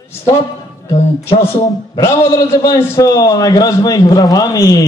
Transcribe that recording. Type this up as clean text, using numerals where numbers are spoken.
Stop, koniec czasu. Brawo, drodzy Państwo, nagrodźmy ich brawami.